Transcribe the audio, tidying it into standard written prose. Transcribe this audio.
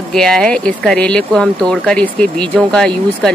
गया है। इस करेले को हम तोड़कर इसके बीजों का यूज कर।